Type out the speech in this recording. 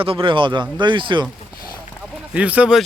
То бригада. Да і все. І все буде.